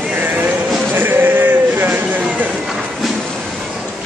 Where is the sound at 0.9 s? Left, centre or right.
Right.